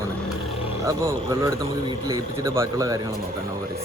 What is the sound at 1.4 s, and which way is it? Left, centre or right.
Speech, centre.